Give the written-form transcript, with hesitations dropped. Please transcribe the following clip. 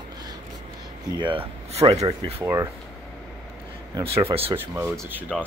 The Fredrix before. And I'm sure if I switch modes, it should